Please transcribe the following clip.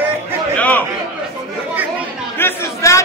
Yo, this is that.